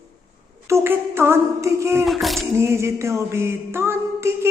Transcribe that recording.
তোকে তান্ত্রিকের কাছে নিয়ে যেতে হবে, তান্ত্রিকের।